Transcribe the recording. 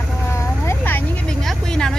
Hết lại những cái bình ắc quy nào nó.